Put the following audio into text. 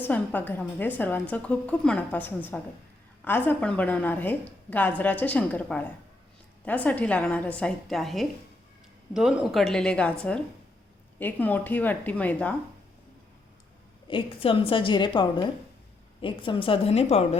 स्वयंपाकघरामध्ये सर्वांचं खूप खूप मनापासून स्वागत. आज आपण बनवणार आहे गाजराच्या शंकरपाळ्या. त्यासाठी लागणारं साहित्य आहे 2 उकडलेले गाजर, 1 मोठी वाटी मैदा, 1 चमचा जिरे पावडर, 1 चमचा धने पावडर.